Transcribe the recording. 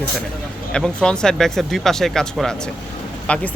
পাকিস্তানে, এবং front side back side দুই পাশে কাজ করা আছে। পাকিস্তান।